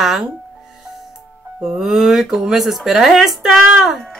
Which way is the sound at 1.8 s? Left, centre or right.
Centre.